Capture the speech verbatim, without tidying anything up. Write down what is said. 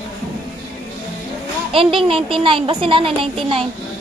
Ending ninety-nine. Basin na ninety-nine.